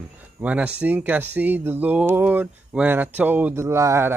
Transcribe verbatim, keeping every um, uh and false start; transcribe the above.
When I sink, I see the Lord. When I told the light, I